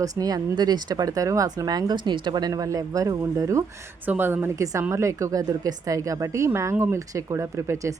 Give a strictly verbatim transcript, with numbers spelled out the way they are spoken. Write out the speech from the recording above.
మ్యాంగోస్ని అందరూ ఇష్టపడతారు. అసలు మ్యాంగోస్ని ఇష్టపడని వాళ్ళు ఎవ్వరు ఉండరు. సో మనకి సమ్మర్లో ఎక్కువగా దొరికేస్తాయి కాబట్టి mango milk shake కూడా ప్రిపేర్ చేసి.